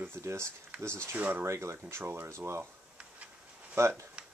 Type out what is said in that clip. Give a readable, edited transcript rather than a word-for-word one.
Move the disc. This is true on a regular controller as well. But